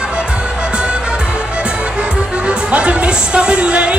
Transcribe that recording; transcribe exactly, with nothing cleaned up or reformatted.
Wat de mist op het leven.